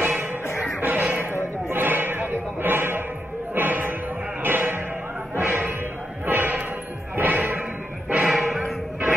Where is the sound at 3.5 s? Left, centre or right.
Right.